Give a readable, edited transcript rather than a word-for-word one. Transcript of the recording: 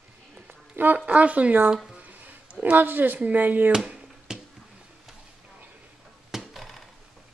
No, actually, no. That's just menu.